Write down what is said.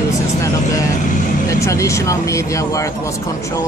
Instead of the traditional media where it was controlled.